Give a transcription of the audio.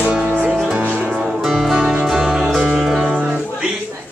B.